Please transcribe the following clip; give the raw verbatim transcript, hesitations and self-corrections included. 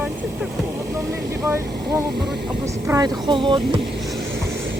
Так холодно, вони вдівають, колу беруть або спрайт холодний.